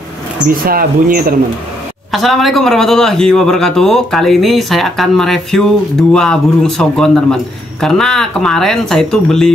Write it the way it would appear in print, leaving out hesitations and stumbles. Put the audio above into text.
Bisa bunyi teman-teman. Assalamualaikum warahmatullahi wabarakatuh. Kali ini saya akan mereview dua burung sogon teman-teman. Karena kemarin saya itu beli